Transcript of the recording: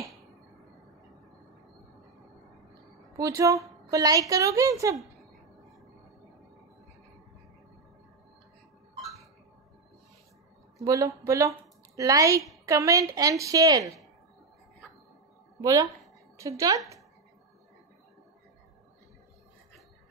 पूछो को लाइक करोगे सब? बोलो बोलो, like comment and share बोलो सुखजोत।